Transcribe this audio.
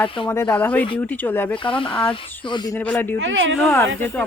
আর তোমাদের দাদাভাই ডিউটি চলে যাবে, কারণ আজ ও দিনের বেলা ডিউটি ছিল, আর যেহেতু।